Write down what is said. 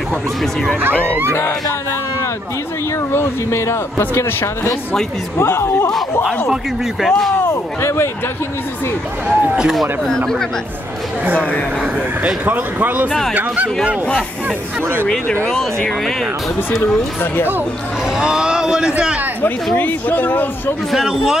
Corpus Christi right now. Oh god. No, no, no, no, no. These are your rules you made up. Let's get a shot of this. I don't like these rules. Whoa, whoa, whoa. I'm fucking revamping. Whoa. Hey, wait, Ducky needs to see. Do whatever the number is. Oh yeah, no, I'm good. Hey, Carlos is down to roll. You read the rules, you're in. Let me see the rules. No, he hasn't. Oh, what is that? 23? What the hell? Is that a 1?